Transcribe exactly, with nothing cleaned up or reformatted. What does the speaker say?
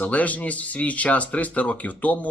Незалежність в свій час триста років тому.